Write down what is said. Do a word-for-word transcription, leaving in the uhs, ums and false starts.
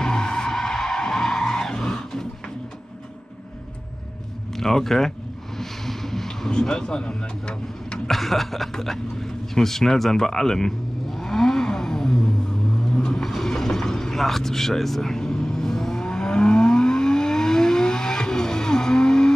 Okay. Schnell sein am Lenkrad. Ich muss schnell sein bei allem. Ach du Scheiße.